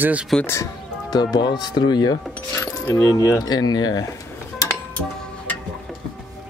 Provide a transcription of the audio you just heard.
Just put the bolts through here. And then yeah. And yeah.